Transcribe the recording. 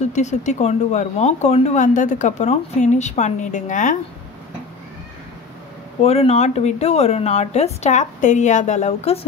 சுற்றி சுற்றி கொண்டு வருவோம். கொண்டு வந்ததுக்கப்புறம் ஃபினிஷ் பண்ணிவிடுங்க. ஒரு நாட்டு விட்டு ஒரு நாட்டு, ஸ்டாப் தெரியாத அளவுக்கு.